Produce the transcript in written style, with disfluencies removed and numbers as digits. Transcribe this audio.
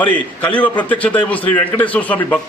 మరి కలియుగ ప్రత్యక్ష దైవం శ్రీ వెంకటేశ్వర స్వామి భక్తులు.